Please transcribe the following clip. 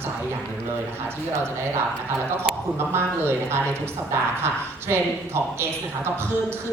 ใจอย่างหนึ่งเลยนะคะ ที่เราจะได้รับนะคะ แล้วก็ขอบคุณมาก ๆ เลยนะคะ ในทุกสัปดาห์ค่ะ เทรนด์ของ X นะคะก็เพิ่มขึ้น